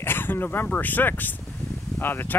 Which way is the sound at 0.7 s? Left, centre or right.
Left.